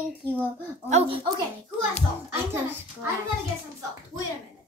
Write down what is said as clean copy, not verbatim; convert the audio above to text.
He will Oh, okay. Who has salt? I'm gonna get some salt. Wait a minute.